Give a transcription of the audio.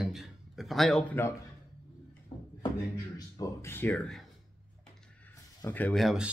And if I open up Venger's book here, okay, we have a